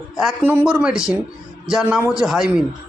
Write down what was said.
এক নম্বর মেডিসিন যার নাম হচ্ছে হাইমিন।